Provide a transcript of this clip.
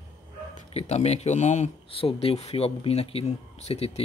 Porque também aqui eu não soldei o fio, a bobina aqui no CTT.